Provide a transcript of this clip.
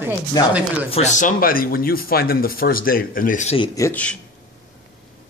Now, Nothing feeling, for somebody, when you find them the first day and they say it itch,